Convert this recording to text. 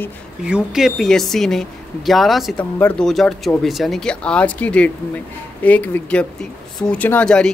UKPSC ने 11 सितंबर 2024 यानी कि आज की डेट में एक विज्ञप्ति सूचना जारी।